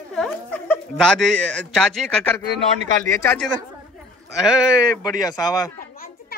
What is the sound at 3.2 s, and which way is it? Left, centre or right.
Speech, centre.